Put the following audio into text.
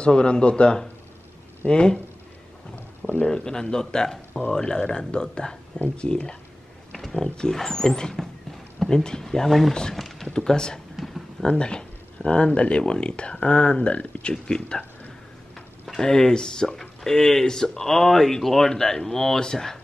Grandota. ¿Eh? Hola, grandota. Hola, grandota. Tranquila. Tranquila. Vente. Vente, ya vámonos a tu casa. Ándale. Ándale, bonita. Ándale, chiquita. Eso, eso. Ay, gorda hermosa.